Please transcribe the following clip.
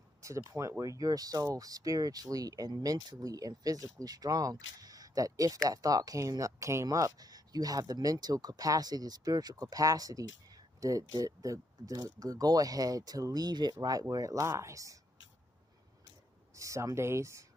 To the point where you're so spiritually and mentally and physically strong that if that thought came up, you have the mental capacity, the spiritual capacity, the go ahead to leave it right where it lies. Some days